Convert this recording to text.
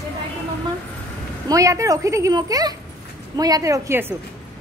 মই ইয়াতে ৰখি থাকিম, অ'কে? মই ইয়াতে ৰখি আছোঁ।